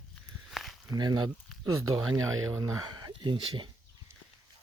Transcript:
Не наздоганяє вона інші.